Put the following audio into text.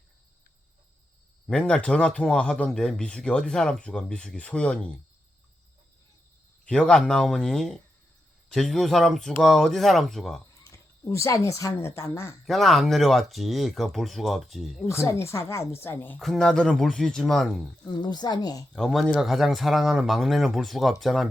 맨날 전화 통화 하던데 미숙이 어디 사람 수가? 미숙이 소연이 기억 안 나 어머니? 제주도 사람 수가 어디 사람 수가? 울산에 사는 것 같나? 걔는 안 내려왔지. 그거 볼 수가 없지. 울산에 살아, 울산에. 큰 아들은 볼 수 있지만 응, 울산에. 어머니가 가장 사랑하는 막내는 볼 수가 없잖아.